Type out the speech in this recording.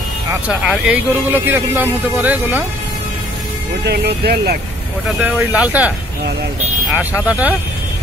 আচ্ছা, আর এই গরুগুলো কিরকম দাম হতে পারে এগুলো? ওইটা হলো 1.5 লাখ। ওটাতে ওই লালটা? হ্যাঁ, লালটা। আর সাদাটা?